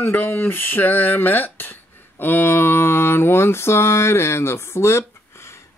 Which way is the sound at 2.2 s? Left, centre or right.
Left.